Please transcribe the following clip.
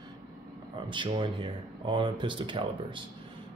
I'm showing here, all the pistol calibers.